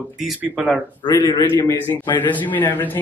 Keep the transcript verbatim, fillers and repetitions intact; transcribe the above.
These people are really, really amazing. My resume and everything.